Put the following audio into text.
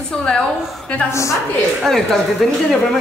Se o Léo tentasse me bater. Ah, eu tava tentando entender. Eu falei, mas